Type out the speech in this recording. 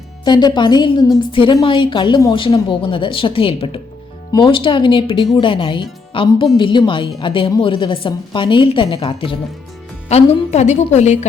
തന്റെ പനയിൽ നിന്നും സ്ഥിരമായി കള്ളു മോഷണം പോകുന്നത് ശ്രദ്ധയിൽപ്പെട്ടു. മോഷ്ടാവിനെ പിടികൂടാനായി അമ്പും വില്ലുമായി അദ്ദേഹം ഒരു ദിവസം പനയിൽ തന്നെ കാത്തിരുന്നു. അന്നും പതിവ് പോലെ.